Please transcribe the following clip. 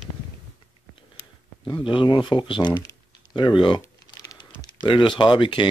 No, it doesn't want to focus on them. There we go. They're just Hobbyking.